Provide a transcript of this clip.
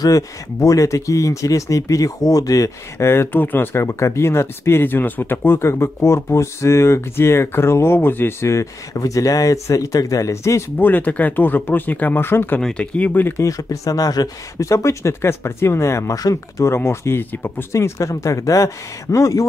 Более такие интересные переходы. Тут у нас как бы кабина, спереди у нас вот такой как бы корпус, где крыло вот здесь выделяется и так далее. Здесь более такая тоже простенькая машинка, ну и такие были, конечно, персонажи. То есть обычная такая спортивная машинка, которая может ездить и по пустыне, скажем так, да. Ну и